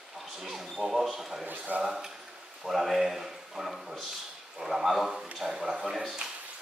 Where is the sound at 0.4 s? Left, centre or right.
Centre.